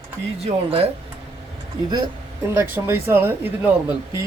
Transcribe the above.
പിജിയോണിന്റെ ഇത് induction base ആണ്, ഇത് നോർമൽ.